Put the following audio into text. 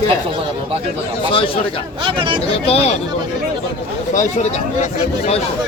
600 টাকা, 600 টাকা, 600।